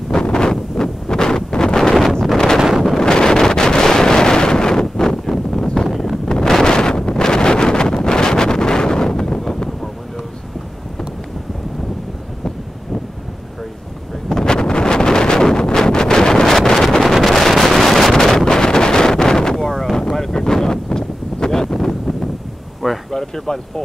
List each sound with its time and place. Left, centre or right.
0.1 s wind noise: left
14.3 s wind noise: centre
21.7 s wind noise: centre
23.1 s a sound: centre